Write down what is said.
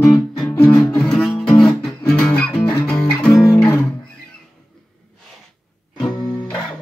(no speech)